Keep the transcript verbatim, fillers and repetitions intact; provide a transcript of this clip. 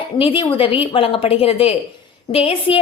நிதி உதவி வழங்கப்படுகிறது. தேசிய.